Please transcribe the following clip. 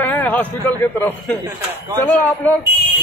हैं हॉस्पिटल के तरफ। चलो आप लोग।